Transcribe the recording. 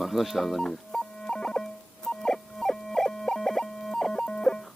Arkadaşlar Ardamili.